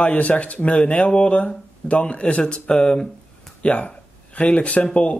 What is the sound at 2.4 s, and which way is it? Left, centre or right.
Speech, left.